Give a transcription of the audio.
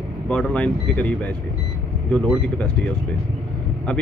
Border line के करीब है इसके जो लोड की कैपेसिटी है उस पर। अभी।